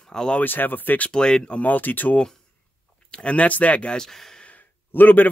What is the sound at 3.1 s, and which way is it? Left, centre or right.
Speech, left.